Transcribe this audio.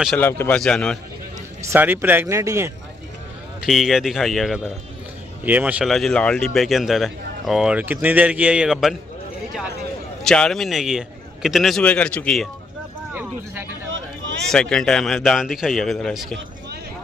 माशाल्लाह आपके पास जानवर सारी प्रेग्नेंट ही हैं। ठीक है, दिखाइएगा ज़रा। ये माशाल्लाह जी लाल डिब्बे के अंदर है। और कितनी देर की है ये गब्बन? 4 महीने की है। कितने सुबह कर चुकी है? सेकंड टाइम है। दांत दिखाइएगा ज़रा इसके।